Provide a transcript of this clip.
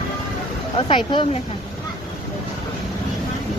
เอาใส่เพิ่มเลยค่ะ